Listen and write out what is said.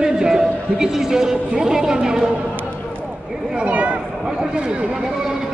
レンジャー敵指揮所消灯完了。レンジャーは会社ビル左側。